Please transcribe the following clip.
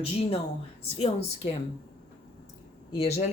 Rodziną, związkiem. I jeżeli